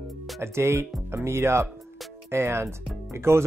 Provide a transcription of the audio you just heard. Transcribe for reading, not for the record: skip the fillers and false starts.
A date, a meetup, and it goes